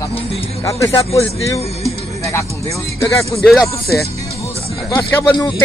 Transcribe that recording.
Tá pensar positivo. Pegar com Deus. Pegar com Deus dá tudo certo. Agora os cabas não tem.